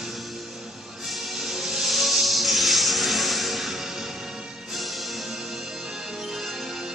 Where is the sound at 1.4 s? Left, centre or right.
Centre.